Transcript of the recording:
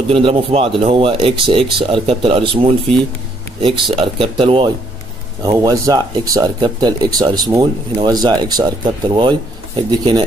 دول نضربهم في بعض، اللي هو X X R capital r small في X R capital Y. اهو وزع X R capital X r small، هنا وزع X R capital Y، هيديك هنا.